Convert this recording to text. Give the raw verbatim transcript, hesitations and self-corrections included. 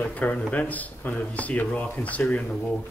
Like current events, kind of you see Iraq and Syria in the war.